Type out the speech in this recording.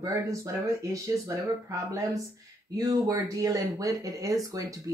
Burdens, whatever issues, whatever problems you were dealing with, it is going to be